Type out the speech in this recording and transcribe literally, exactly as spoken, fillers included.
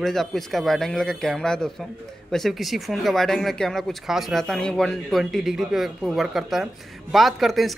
आपको इसका wide angle का कैमरा है दोस्तों। वैसे किसी फ़ोन का wide angle camera कुछ खास रहता नहीं है, one twenty degree पे वर्क करता है। बात करते हैं।